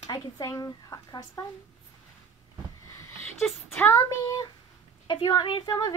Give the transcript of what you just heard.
I can sing Hot Cross Buns. Just tell me if you want me to film a